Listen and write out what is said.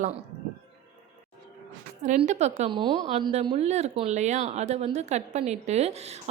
ரெண்டு பக்கமும் அந்த முள் இருக்கும் இல்லையா, அதை வந்து கட் பண்ணிவிட்டு.